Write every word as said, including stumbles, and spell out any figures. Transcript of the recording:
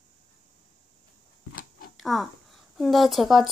아, 근데 제가